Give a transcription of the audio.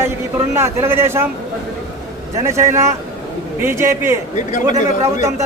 ఇక్కడున్న తెలుగుదేశం, జనసేన, బీజేపీ కూటమి ప్రభుత్వం.